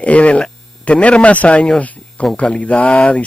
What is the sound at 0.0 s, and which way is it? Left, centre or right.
Speech, left.